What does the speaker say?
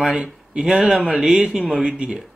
තමයි ඉහළම ලේසිම විදිය.